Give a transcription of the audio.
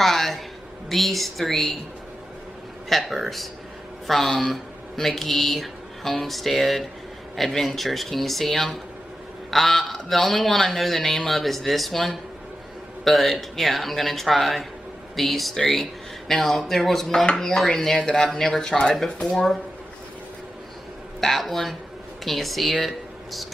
Try these three peppers from Magee Homestead Adventures. Can you see them? The only one I know the name of is this one. But yeah, I'm gonna try these three. Now, there was one more in there that I've never tried before. That one. Can you see it? It's